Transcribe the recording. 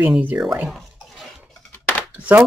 be an easier way. So